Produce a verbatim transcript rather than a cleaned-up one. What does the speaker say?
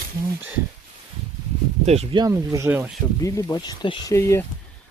От. Теж в'януть вже, ось білі, бачите, ще є.